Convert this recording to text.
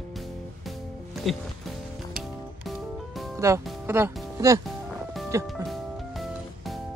가자, 가자, 가자.